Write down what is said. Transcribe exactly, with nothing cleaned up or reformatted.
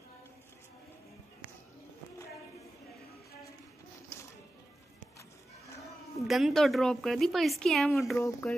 Gun तो drop कर दी पर इसकी एमो ड्रॉप कर।